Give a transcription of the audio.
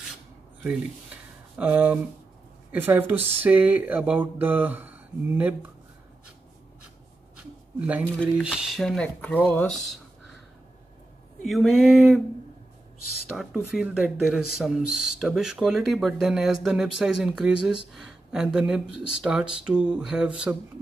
Really. If I have to say about the nib line variation across, you may start to feel that there is some stubbish quality, but then as the nib size increases and the nib starts to have some